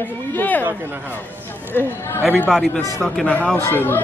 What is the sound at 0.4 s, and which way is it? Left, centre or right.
Chatter, left.